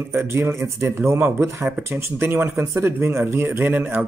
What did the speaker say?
Adrenal incidentaloma with hypertension, then you want to consider doing a renin